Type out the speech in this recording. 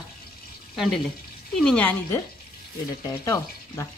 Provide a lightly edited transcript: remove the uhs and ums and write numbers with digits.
കണ്ടില്ലേ? ഇനി ഞാനിത് ഇടട്ടെ കേട്ടോ. ഇതാ.